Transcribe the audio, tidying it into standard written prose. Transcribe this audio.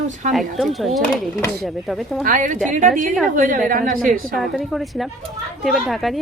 একদম ঝরঝরে রেডি হয়ে যাবে। তবে তোমার দেখানোর জন্য, আপনাদের দেখানোর জন্য একটু তাড়াতাড়ি করেছিলাম। তো এবার ঢাকা দিয়ে।